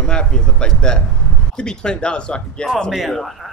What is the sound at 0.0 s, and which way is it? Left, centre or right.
Speech, centre.